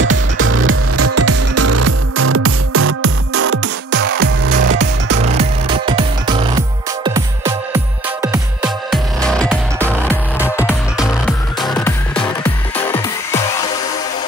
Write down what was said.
(no speech)